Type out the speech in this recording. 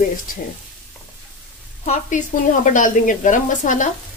Paste है। Half tea spoon यहाँ पर डाल देंगे गरम मसाला।